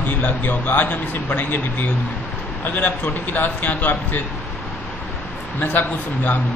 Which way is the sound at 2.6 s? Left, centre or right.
Left.